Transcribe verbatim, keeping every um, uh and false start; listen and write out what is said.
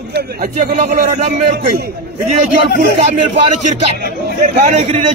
A che ko lo ra dam mer koy. Di jol pul kamel pa na cirkat. Kana kri.